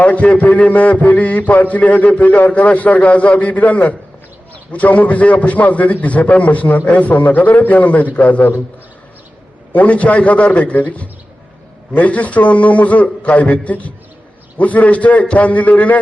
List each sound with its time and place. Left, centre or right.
0.0 s a man's voice: left
9.7 s a man's voice: left